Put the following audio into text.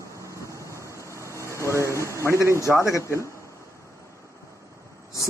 ஒரு மனிதனின் ஜாதகத்தில்.